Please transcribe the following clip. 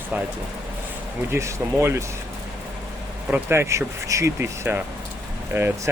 Статі. Тому дійсно молюсь про те, щоб вчитися.